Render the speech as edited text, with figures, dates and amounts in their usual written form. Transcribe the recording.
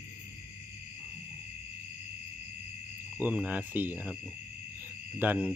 ความหนา 4 นะครับ ดัน